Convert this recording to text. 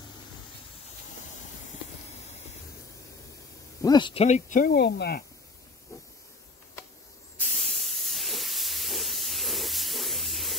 Let's take two on that.